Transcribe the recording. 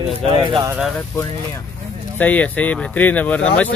हरारत कुंडलियाँ। सही है, सही है, बेहतरीन है। वरना।